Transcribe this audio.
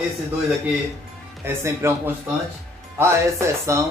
Esses dois aqui é sempre um constante. A exceção.